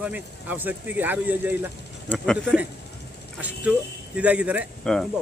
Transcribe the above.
ಸ್ವಾಮಿ, ಆ ಶಕ್ತಿಗೆ ಯಾರು ಏಜ ಇಲ್ಲ, ಉಂಟು ತಾನೆ? ಅಷ್ಟು ಇದಾಗಿದ್ದಾರೆ. ತುಂಬ.